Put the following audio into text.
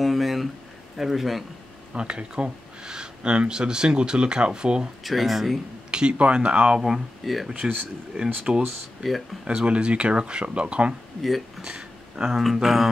Performing, everything. Okay, cool. So the single to look out for, Tracy. Keep buying the album, yeah, which is in stores, yeah, as well as ukrecordshop.com. Yeah. And